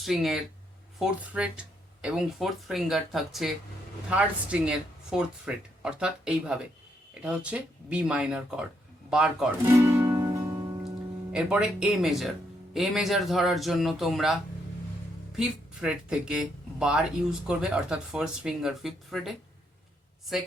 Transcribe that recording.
স্ট্রিংয়ের fourth freight এবং fourth finger থাকছে third স্ট্রিংয়ের fourth freight, অর্থাৎ এইভাবে। এটা হচ্ছে B minor chord, bar chord. এরপরে এ মেজর। এ মেজর ধরার জন্য তোমরা ফিফথ ফ্রেট থেকে বার ইউজ করবে, অর্থাৎ first finger fifth ফ্রেটে।